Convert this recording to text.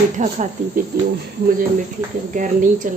मीठा खाती पीती हूँ, मुझे मीठे के बगैर नहीं चलता।